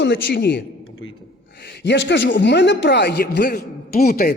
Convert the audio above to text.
Чи ні? Побийте. Я ж кажу, в мене право, ви плутаєте.